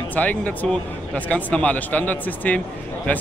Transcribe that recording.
Zeigen dazu. Das ganz normale Standardsystem. Das